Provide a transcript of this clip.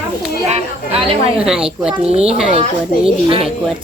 หายกวดนี้หายกวดนี้ดีหายกวด